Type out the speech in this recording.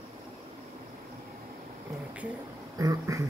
Okay.